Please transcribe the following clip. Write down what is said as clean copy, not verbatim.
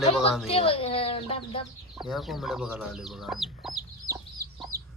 बघा आम्ही. या कोंबड्या बघायला आले बघा आम्ही.